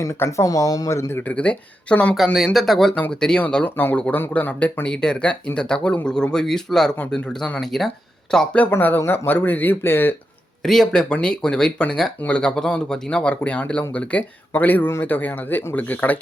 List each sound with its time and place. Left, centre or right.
0.3 s speech: left
1.2 s speech: left
2.1 s speech: centre
3.4 s speech: left; by 6.9 s centre
7.0 s speech: centre
7.6 s speech: centre
8.7 s speech: left
10.6 s speech: centre; by 16.1 s left